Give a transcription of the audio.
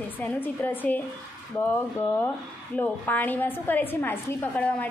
શેનું ચિત્ર છે? બગલો. પાણીમાં શું કરે છે? માછલી પકડવા માટે.